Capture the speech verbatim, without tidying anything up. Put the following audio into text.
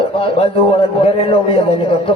બાજુ વાળા ઘરે નો વયા જાય, નકર.